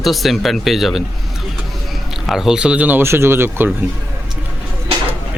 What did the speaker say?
তো same pant পেয়ে যাবেন। আর হোলসেলের জন্য অবশ্যই যোগাযোগ করবেন।